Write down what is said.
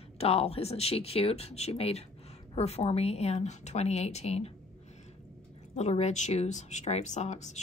Doll. Isn't she cute? She made her for me in 2018. Little red shoes, striped socks.